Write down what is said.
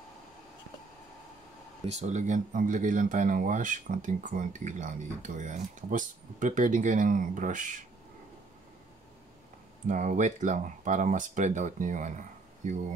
Okay, so maglagay lang tayo ng wash, konting-konti lang dito, yan. Tapos prepare din kayo ng brush na wet lang para ma-spread out niyo yung ano, yung